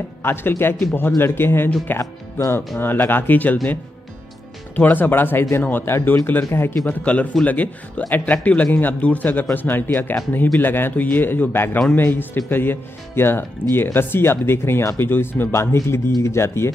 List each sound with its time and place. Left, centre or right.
0.2 s speech: left
4.7 s speech: left
6.9 s speech: left
15.0 s speech: left